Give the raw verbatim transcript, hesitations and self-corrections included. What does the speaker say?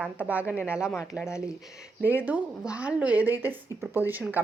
అంత బాగా నేను ఎలా మాట్లాడాలి? లేదు, వాళ్ళు ఏదైతే ఇప్పుడు పొజిషన్.